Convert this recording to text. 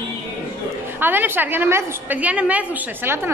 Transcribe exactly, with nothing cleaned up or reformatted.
Α, δεν είναι ψάρια, είναι μέδουσες. Παιδιά, είναι μέδουσες. Ελάτε να